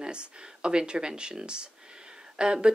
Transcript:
Of interventions. But